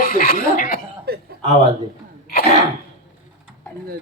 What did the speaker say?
ना? आवाज दे.